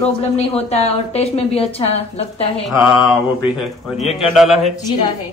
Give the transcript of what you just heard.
Problem नहीं होता और टेस्ट में भी अच्छा लगता है। हाँ वो भी है। और ये क्या डाला है? जीरा है।